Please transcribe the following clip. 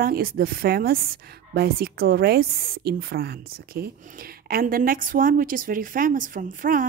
Is the famous bicycle race in France, okay? And the next one, which is very famous from France,